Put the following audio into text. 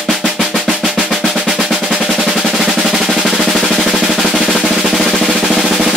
(no speech)